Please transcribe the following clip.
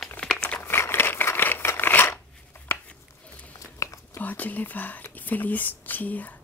Pode levar e feliz dia.